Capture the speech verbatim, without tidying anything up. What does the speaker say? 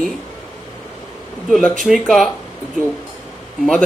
जो लक्ष्मी का जो मद।